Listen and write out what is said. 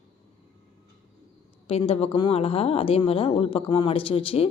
இப்போ இந்த பக்கமும் அழகாக அதே மாதிரி உள் பக்கமாக மடித்து வச்சு.